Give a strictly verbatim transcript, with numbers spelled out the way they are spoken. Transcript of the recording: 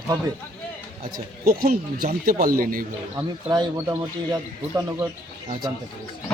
হবে। আচ্ছা, কখন জানতে পারলেন এইভাবে? আমি প্রায় মোটামুটি রাত দুটা নগদ জানতে পেরেছি।